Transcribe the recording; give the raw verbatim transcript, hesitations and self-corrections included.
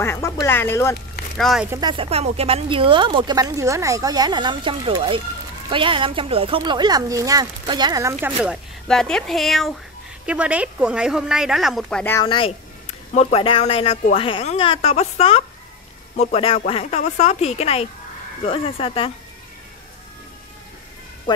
Hãng Popular này luôn. Rồi chúng ta sẽ qua một cái bánh dứa. Một cái bánh dứa này có giá là năm trăm rưỡi. Có giá là năm trăm rưỡi, không lỗi lầm gì nha. Có giá là năm trăm rưỡi. Và tiếp theo cái vedette của ngày hôm nay đó là một quả đào này. Một quả đào này là của hãng Tobot Shop. Một quả đào của hãng Tobot Shop thì cái này gỡ ra sao ta? Quả